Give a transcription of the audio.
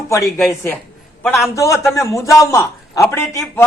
પડી ગઈ છે. પણ આમ જોવો તમે મુંજાવમાં આપણી ટીપ.